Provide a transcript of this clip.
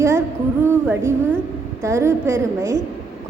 குரு வடிவு தரு பெருமை.